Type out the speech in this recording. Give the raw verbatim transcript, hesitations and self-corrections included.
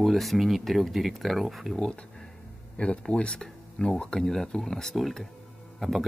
Года сменить трех директоров, и вот этот поиск новых кандидатур настолько обогатил.